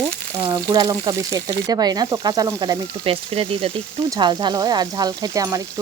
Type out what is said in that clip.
গুঁড়া লঙ্কা বেশি একটা দিতে পারি না, তো কাঁচা লঙ্কাটা আমি একটু পেস্ট করে দিই যাতে একটু ঝাল ঝাল হয়। আর ঝাল খাইতে আমার একটু।